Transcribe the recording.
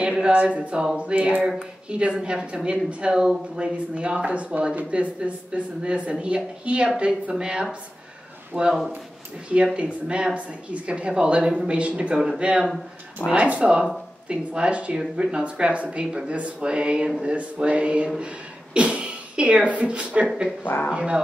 Standardized, it's all there. He doesn't have to come in and tell the ladies in the office, well, I did this, this, this, and this, and he updates the maps. Well, if he updates the maps, he's got to have all that information to go to them. I mean, I saw things last year written on scraps of paper this way and this way and here, figure it, Wow.